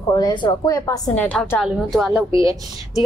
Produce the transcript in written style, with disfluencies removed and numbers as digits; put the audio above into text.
ခေါ်လဲဆိုတော့ကိုယ့်ရဲ့ personal doctor လိုမျိုးသူကလုပ်ပေးတယ်ဒီ။